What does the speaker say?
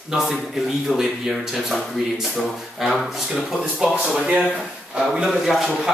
Nothing illegal in here in terms of ingredients though. I'm just going to put this box over here. We look at the actual